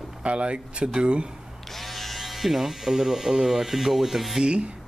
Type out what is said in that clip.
I like to do, you know, a little, I could go with the V.